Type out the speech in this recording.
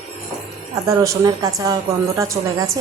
আদা রসুনের কাঁচা গন্ধটা চলে গেছে।